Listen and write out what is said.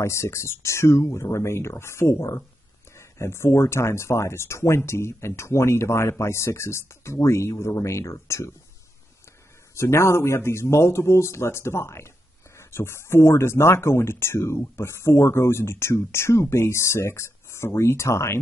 By 6 is 2 with a remainder of 4. And 4 times 5 is 20, and 20 divided by 6 is 3 with a remainder of 2. So now that we have these multiples, let's divide. So 4 does not go into 2, but 4 goes into 2 2 base 6 3 times.